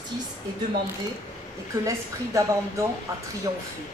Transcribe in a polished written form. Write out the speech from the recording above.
Est demandée et que l'esprit d'abandon a triomphé.